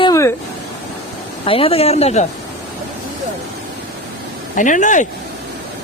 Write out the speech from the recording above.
അതിനകത്ത് കയറണ്ട കേട്ടോ. അതിനുണ്ടേ.